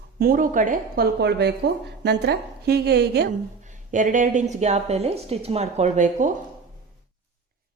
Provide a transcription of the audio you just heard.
ಮೂರು ಕಡೆ ಹೊಲ್ಕೊಳ್ಬೇಕು. ನಂತರ ಹೀಗೆ ಹೀಗೆ 2-2 ಇಂಚ್ ಗ್ಯಾಪಲ್ಲಿ ಸ್ಟಿಚ್ ಮಾಡ್ಕೊಳ್ಬೇಕು.